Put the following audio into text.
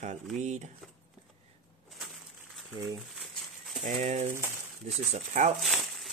Can't read. Okay, and this is a pouch.